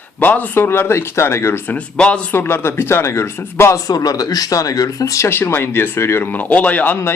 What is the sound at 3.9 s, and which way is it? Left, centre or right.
Speech, left.